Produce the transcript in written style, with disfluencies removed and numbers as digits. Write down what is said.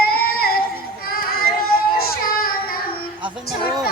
আরো সালাম।